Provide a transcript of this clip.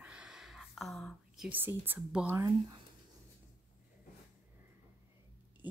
Like you see, it's a barn.